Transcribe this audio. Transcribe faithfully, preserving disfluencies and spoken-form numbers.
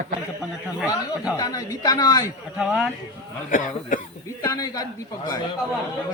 છપ્પન, અઠાવન, બીતા નહીં, બીતા નહીં. અઠાવન. બીતા નહીં ગાડી દીપકભાઈ.